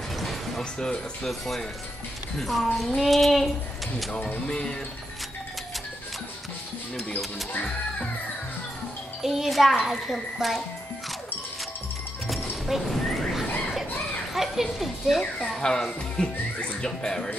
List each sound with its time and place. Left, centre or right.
0.2 s music: centre
0.7 s speech: centre
1.4 s a child's voice: centre
4.5 s speech: centre
9.2 s a child's voice: centre
12.3 s music: centre
14.3 s speech: centre
15.5 s speech: centre